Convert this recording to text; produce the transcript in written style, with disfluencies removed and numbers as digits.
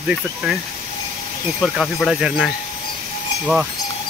देख सकते हैं ऊपर काफ़ी बड़ा झरना है, वाह।